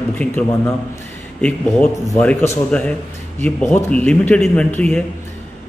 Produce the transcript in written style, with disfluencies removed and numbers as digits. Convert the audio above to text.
Booking करवाना एक बहुत वारे का सौदा है। ये बहुत लिमिटेड इन्वेंट्री है।